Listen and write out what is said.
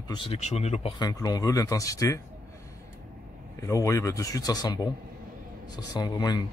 On peut sélectionner le parfum que l'on veut, l'intensité. Et là, vous voyez, de suite, ça sent bon. Ça sent vraiment une